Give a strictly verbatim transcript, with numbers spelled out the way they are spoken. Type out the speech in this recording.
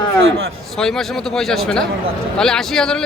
ছয় মাসের মতো বয়স আসবে না? তাহলে আশি হাজার।